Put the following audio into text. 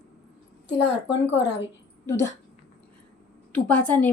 तिला अर्पण करावे. तुपाचा.